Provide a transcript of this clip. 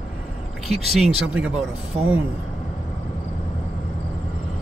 I keep seeing something about a phone.